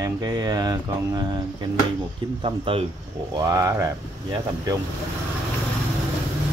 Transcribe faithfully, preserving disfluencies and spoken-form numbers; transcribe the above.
Em cái con Kenny một chín tám tư quá đẹp, giá tầm trung.